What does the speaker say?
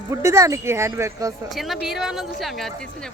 బుడ్డిదానికి hand bag కోసం. చిన్న బీరువాన చూసాం కదా, తీసుకునే.